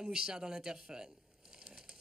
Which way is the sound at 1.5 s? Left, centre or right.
Right.